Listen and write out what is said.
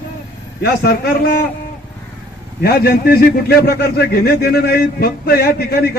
या सरकारला ह्या जनतेशी कुठल्या प्रकारचं घेणे देणे नाही. फक्त या ठिकाणी.